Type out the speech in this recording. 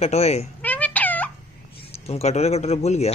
कटोए, तुम कटोरे कटोरे भूल गया।